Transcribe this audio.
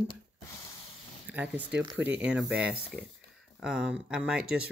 I can still put it in a basket. I might just